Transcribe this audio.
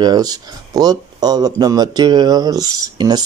Put all of the materials in a